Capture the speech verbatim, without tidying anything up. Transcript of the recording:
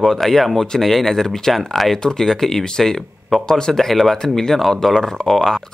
Ayaa muujinaya in Azerbaijan ay Turkiga ka iibisay boqol saddex iyo labaatan milyan oo dollar oo ah.